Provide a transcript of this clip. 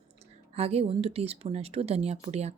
ಹಾಗೆ 1 ಟೀ ಸ್ಪೂನಷ್ಟು ಧನಿಯಾ ಪುಡಿ.